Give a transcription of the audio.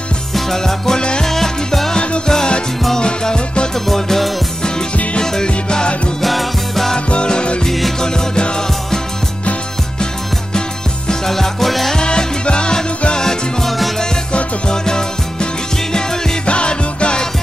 Sa la kolèr ki ba nou gard ti mont la o kot mondo. I di ne pli ba nou gard ti ba kololi kolodo. Sa la kolèr ki ba nou gard ti mont la o kot mondo. I di ne pli ba nou gard ti